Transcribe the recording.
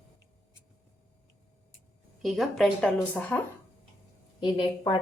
ಈಗ ಫ್ರಂಟಲ್ಲೂ ಸಹ ಈ ನೆಕ್ ಪಾರ್ಟ್.